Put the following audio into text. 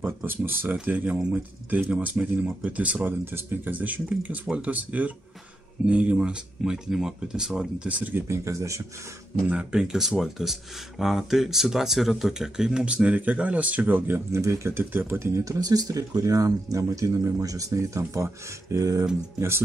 Pat pas mus teigiamas maitinimo petys rodantis 55 voltus ir neigiamas maitinimo petys rodantis irgi 55 voltus. Tai situacija yra tokia, kai mums nereikia galios, čia vėlgi veikia tik tai apatiniai tranzistoriai, kurie maitinami mažesnė įtampa. Su